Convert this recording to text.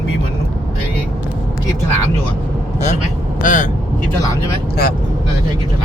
มีเหมือนไอ้ ครีบฉลามอยู่อ่ะใช่ไหม อ่า ครีบฉลามใช่ไหม ครับ น่าจะใช่ครีบฉลาม